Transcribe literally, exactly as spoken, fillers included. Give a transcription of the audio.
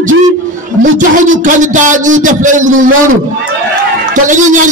Ji mu joxe ñu candidat ñuy def leen lu noonu. Kon dañuy ñaan.